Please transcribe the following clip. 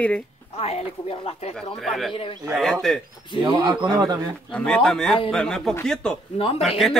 Mire. Ay, le cubrieron las tres trompas, mire. A este. Sí. Al conejo también. A mí también, pero no es poquito. No, hombre. Porque este